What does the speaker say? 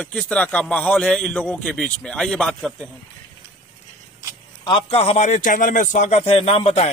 किस तरह का माहौल है इन लोगों के बीच में, आइए बात करते हैं। आपका हमारे चैनल में स्वागत है, नाम बताएं।